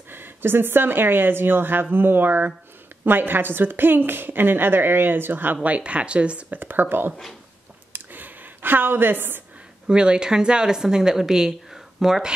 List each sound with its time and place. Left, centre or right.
0.1 s a woman's voice: right
5.6 s speech: right
6.5 s speech: right
7.9 s a sound: right
9.8 s a woman's voice: centre